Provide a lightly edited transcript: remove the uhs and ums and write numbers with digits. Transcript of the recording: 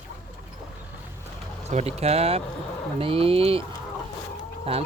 สวัสดีครับ วันนี้